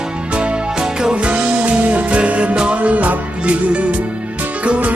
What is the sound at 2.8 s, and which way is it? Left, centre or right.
Music, right.